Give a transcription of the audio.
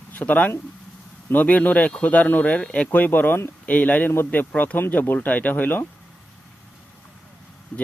সুতরাং নবীর নূরে খোদার নূরের একই বরণ, এই লাইনের মধ্যে প্রথম যে ভুলটা এটা হইল যে।